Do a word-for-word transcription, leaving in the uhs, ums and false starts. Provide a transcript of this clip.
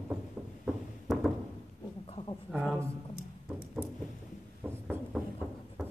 이건 과거 분사를 Um, 쓰거나. 스티브의 과거.